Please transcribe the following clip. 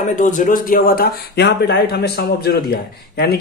हमें दो जीरोस दिया हुआ था, यहाँ पे डायरेक्ट हमें sum of zero दिया है, यानी।